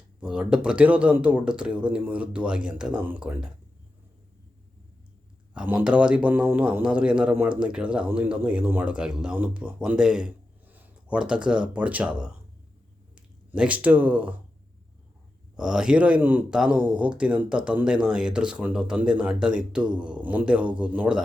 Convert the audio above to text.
ದೊಡ್ಡ ಪ್ರತಿರೋಧ ಅಂತೂ ಒಡ್ಡುತ್ತಾರೆ ಇವರು ನಿಮ್ಮ ವಿರುದ್ಧವಾಗಿ ಅಂತ ನಾನು ಅಂದ್ಕೊಂಡೆ. ಆ ಮಂತ್ರವಾದಿ ಬಂದವನು ಅವನಾದರೂ ಏನಾರು ಮಾಡ್ದನ ಕೇಳಿದ್ರೆ ಅವನಿಂದನೂ ಏನೂ ಮಾಡೋಕ್ಕಾಗಿಲ್ಲ. ಅವನು ಒಂದೇ ಹೊಡೆತಕ್ಕೆ ಪಡ್ಚಾದ. ನೆಕ್ಸ್ಟು ಹೀರೋಯಿನ್ ತಾನು ಹೋಗ್ತೀನಂತ ತಂದೆನ ಎದುರಿಸ್ಕೊಂಡು ತಂದೆನ ಅಡ್ಡ ನಿಂತು ಮುಂದೆ ಹೋಗೋದು ನೋಡಿದಾಗ.